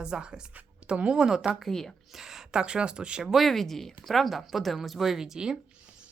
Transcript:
Захист. Тому воно так і є. Так, що у нас тут ще? Бойові дії, правда? Подивимось, бойові дії.